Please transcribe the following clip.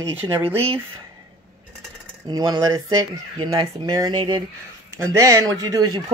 Each and every leaf. And you want to let it sit, get nice and marinated. And then what you do is you